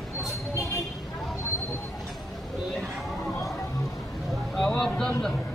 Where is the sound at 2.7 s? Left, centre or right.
Centre.